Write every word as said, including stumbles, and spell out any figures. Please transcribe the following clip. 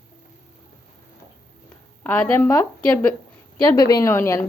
Adem bak, gel be- gel bebeğinle oynayalım.